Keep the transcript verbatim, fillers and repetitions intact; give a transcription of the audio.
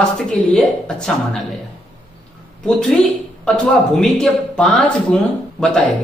स्वास्थ्य के लिए अच्छा माना गया है। पृथ्वी अथवा भूमि के पांच गुण बताए गए।